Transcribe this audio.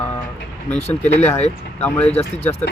Mention केलेले आहे. त्यामुळे जास्तीत जास्त.